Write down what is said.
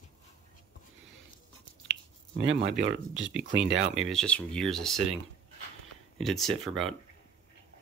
I mean, it might be able to just be cleaned out. Maybe it's just from years of sitting. It did sit for about